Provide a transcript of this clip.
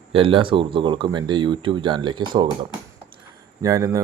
എല്ലാ സുഹൃത്തുക്കൾക്കും എന്റെ യൂട്യൂബ് ചാനലിലേക്ക് സ്വാഗതം. ഞാനിന്ന്